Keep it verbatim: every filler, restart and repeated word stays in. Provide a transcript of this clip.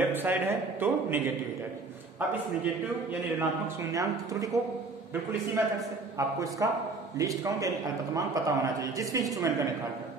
Left side है तो negative error. अब इस नेगेटिव यानी ऋणात्मक शून्यांक त्रुटि को बिल्कुल इसी मेथड से आपको इसका लीस्ट काउंट यानी अल्पतमांक पता होना चाहिए जिस भी इंस्ट्रूमेंट का निकाल रहे हो।